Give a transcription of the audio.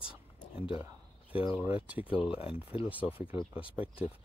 In the theoretical and philosophical perspective.